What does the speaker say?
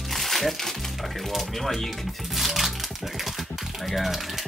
Yep. Okay, well, meanwhile you continue going. There you go. I got.